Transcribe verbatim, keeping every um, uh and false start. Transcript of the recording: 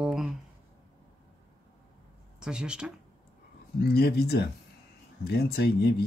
Coś jeszcze? Nie widzę. Więcej nie widzę.